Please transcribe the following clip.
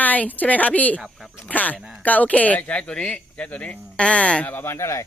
ใช่ไหมคะพี่ ครับครับ ค่ะ ก็โอเค ใช้ตัวนี้ใช้ตัวนี้ อ่า ประมาณเท่าไหร่